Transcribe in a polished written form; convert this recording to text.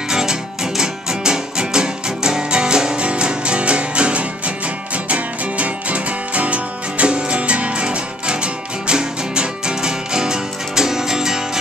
(no speech)